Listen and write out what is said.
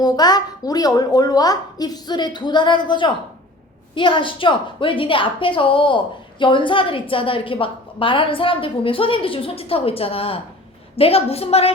용어가 우리 얼로와 입술에 도달하는 거죠. 이해가시죠? 왜 니네 앞에서 연사들 있잖아. 이렇게 막 말하는 사람들 보면 선생님도 지금 손짓하고 있잖아. 내가 무슨 말을